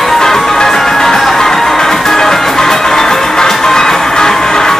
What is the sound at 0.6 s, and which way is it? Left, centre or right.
Music, centre.